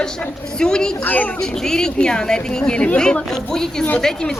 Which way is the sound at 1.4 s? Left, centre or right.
Centre.